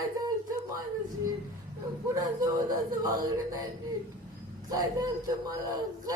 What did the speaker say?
काय झालं माझ्याशी? कुणासोबत असं वागले नाही नीट. काय झालं मला?